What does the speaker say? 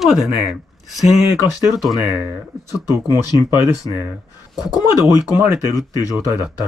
までね、先鋭化してるとね、ちょっと僕も心配ですね。ここまで追い込まれてるっていう状態だった